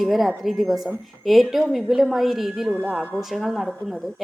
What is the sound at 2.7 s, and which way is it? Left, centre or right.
Speech, right.